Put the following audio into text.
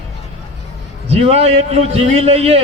જીવાય એટલું જીવી લઈએ.